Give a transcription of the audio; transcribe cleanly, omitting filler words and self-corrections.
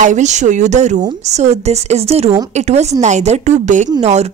I will show you the room. So this is the room. It was neither too big nor